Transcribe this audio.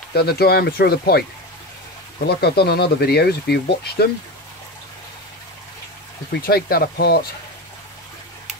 than the diameter of the pipe. But like I've done on other videos, if you've watched them, if we take that apart,